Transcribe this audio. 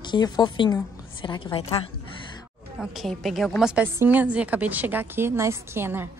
Que fofinho. Será que vai tá? Ok, peguei algumas pecinhas e acabei de chegar aqui na Scanner.